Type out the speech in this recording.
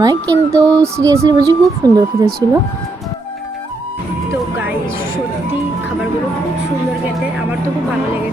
নয়, কিন্তু সিরিয়াসলি বলছি খুব সুন্দর খেতে ছিল। তো গাইস, সত্যি খাবারগুলো খুব সুন্দর খেতে, আমার তো খুব ভালো লেগেছে।